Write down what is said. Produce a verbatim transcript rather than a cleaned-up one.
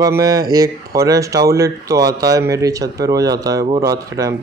मैं एक forest owlet तो आता है मेरी छत पर, रोज़ आता है वो रात के टाइम।